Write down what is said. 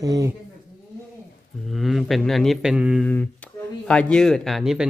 นี่ เป็นแบบนี้ เป็นอันนี้เป็น ผ้ายืดนี่เป็น